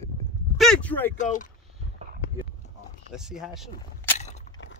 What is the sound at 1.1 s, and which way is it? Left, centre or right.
Speech, left.